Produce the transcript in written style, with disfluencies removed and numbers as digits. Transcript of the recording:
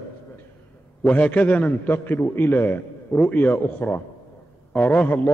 وهكذا ننتقل إلى رؤيا أخرى أراها الله.